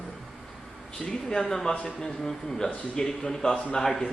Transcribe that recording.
Çizgi TEDEM'den bahsetmeniz mümkün mü biraz? Çizgi Elektronik aslında herkesin